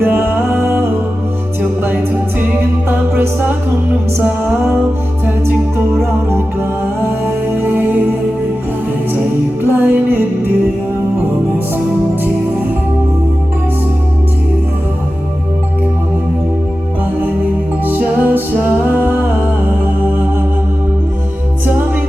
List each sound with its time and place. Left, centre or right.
0.0 s music: right
2.4 s music: right
5.2 s music: right
9.6 s music: right
17.8 s music: right